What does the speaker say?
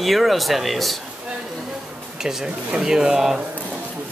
Euros that is. Can you?